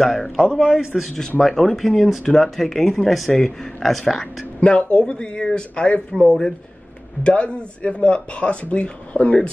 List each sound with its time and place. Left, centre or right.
0.4 s a man's voice: centre
1.4 s speech: centre
4.6 s speech: left